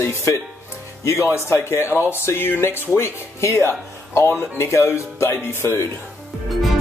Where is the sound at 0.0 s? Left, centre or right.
Left.